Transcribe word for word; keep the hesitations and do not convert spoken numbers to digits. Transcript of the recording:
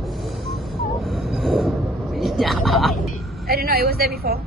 I don't know, it was there before.